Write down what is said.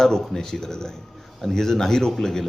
रोखण्याची गरज आहे आणि हे जर नाही रोखलं गेलं.